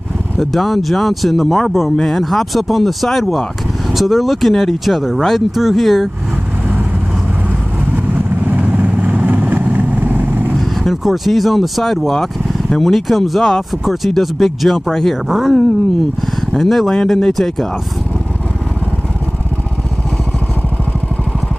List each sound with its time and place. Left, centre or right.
0.4 s speech: centre
8.5 s vehicle: centre
10.8 s speech: centre
16.5 s speech: centre